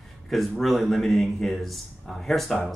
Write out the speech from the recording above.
Because it's really limiting his hairstyles.